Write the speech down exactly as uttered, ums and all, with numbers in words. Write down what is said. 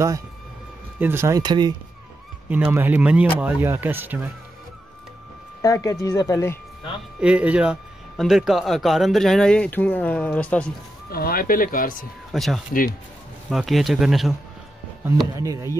ये दसां इत्थै भी इन्ना महली मंजियां माल या क्या सिस्टम है। ए क्या चीज़ है पहले? ये ये जरा अंदर घर अंदर जाना, ये इत्थों रस्ता सी। हाँ, ये पहले घर से। अच्छा जी। बाकी ये चेक करने सो अंदर हनेरा ही।